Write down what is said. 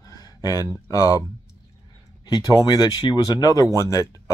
And he told me that she was another one that